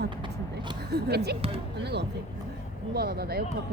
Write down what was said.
같은데. 그치? 맞는 것 같아. 공부하다 나 에어팟.